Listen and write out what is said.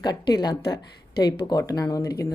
കട്ടിയില്ലാത്ത type കോട്ടണാണ് വന്നിരിക്കുന്നത്.